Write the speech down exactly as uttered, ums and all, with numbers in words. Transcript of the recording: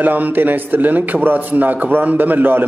ሰላም ጤና ይስጥልን ክቡራትና ክቡራን፣ በመላው ዓለም።